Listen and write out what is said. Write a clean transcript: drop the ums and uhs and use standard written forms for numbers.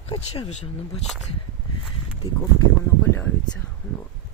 Хоча вже, ну, бачите, тиковки воно валяються. Воно.